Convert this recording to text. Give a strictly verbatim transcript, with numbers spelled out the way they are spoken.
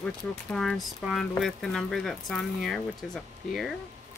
Which will correspond with the number that's on here, which is up here.